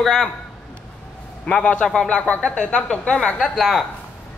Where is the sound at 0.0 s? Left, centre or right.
Centre.